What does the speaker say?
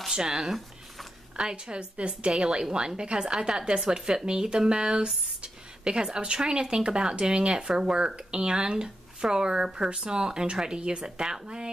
Option, I chose this daily one because I thought this would fit me the most, because I was trying to think about doing it for work and for personal and try to use it that way.